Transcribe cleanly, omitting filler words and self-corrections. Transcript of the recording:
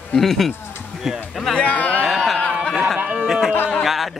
Iya. Kena. Nggak ada.